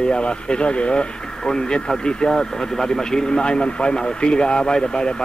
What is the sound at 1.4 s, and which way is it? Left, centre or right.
Speech, left.